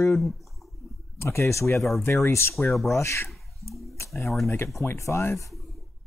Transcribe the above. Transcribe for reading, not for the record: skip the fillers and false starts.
Okay, so we have our very square brush, and we're going to make it 0.5.